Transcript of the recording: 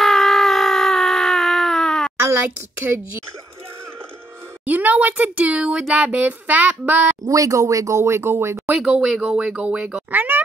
I like you, could you? You know what to do with that big fat butt. Wiggle, wiggle, wiggle, wiggle, wiggle, wiggle, wiggle, wiggle.